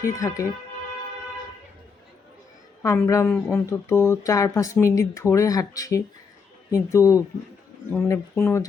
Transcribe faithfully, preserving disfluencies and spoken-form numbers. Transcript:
থাকে। আমরা অন্তত চার পাঁচ মিনিট ধরে হাঁটছি, কিন্তু মানে কোনো।